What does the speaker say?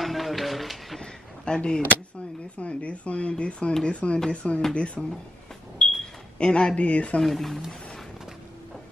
I did this one, this one, this one, this one, this one, this one, this one. And I did some of these.